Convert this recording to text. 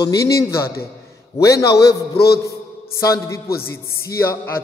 Meaning that when a wave brought sand deposits here at